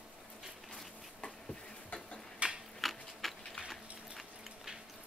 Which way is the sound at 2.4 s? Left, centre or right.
Right.